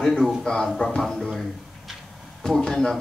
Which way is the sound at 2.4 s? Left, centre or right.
Centre.